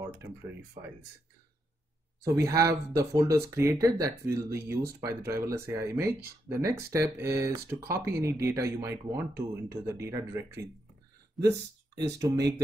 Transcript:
Temporary files. So we have the folders created that will be used by the DriverlessAI image. The next step is to copy any data you might want to into the data directory. This is to make the